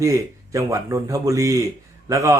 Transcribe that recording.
ที่จังหวัดนนทบุรี แล้วก็